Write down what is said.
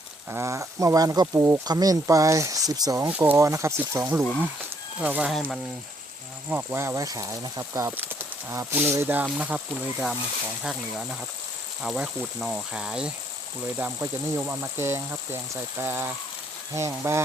เมื่อวานก็ปลูกขมิ้นไป 12 กอนะครับ 12 หลุม เพื่อว่าให้มัน งอกไว้เอาไว้ขายนะครับ กับ ปูเลยดำนะครับปูเลยดำของภาคเหนือนะครับ เอาไว้ขูดหน่อขายปูเลยดำก็จะนิยมเอามาแกงครับ แกงใส่ปลา แห้งบ้าง